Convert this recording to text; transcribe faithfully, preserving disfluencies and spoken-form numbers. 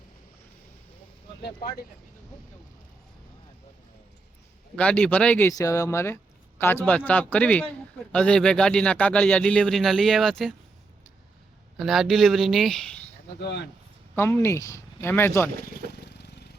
ગાડી ભરાઈ ગઈ છે, હવે અમારે કાચ બાચ સાફ કરવી. અજયભાઈ ગાડીના કાગળિયા ડિલિવરીના લઈ આવ્યા છે અને આ ડિલિવરીની કંપની એમેઝોન.